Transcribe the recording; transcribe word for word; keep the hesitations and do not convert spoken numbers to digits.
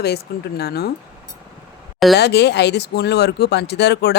వేసుకుంటున్నాను. అలాగే ఐదు స్పూన్ల వరకు పంచదార కూడా.